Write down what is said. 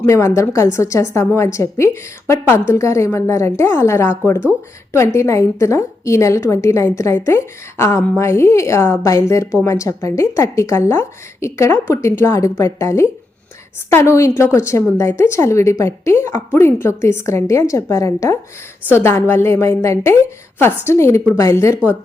మేమందరం కలిసి వచ్చేస్తాము అని చెప్పి. బట్ పంతులు గారు ఏమన్నారంటే అలా రాకూడదు, 29th ఈ నెల 29th అయితే ఆ అమ్మాయి బయలుదేరిపోమని చెప్పండి, 30 కల్లా ఇక్కడ పుట్టింట్లో అడుగు పెట్టాలి, తను ఇంట్లోకి వచ్చే ముందు అయితే చలివిడి పెట్టి అప్పుడు ఇంట్లోకి తీసుకురండి అని చెప్పారంట. సో దానివల్ల ఏమైందంటే ఫస్ట్ నేను ఇప్పుడు బయలుదేరిపోతున్నాను.